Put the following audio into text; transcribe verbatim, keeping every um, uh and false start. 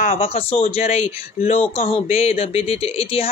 वकसो जरई लोकहु वेद विदित। इतिहास।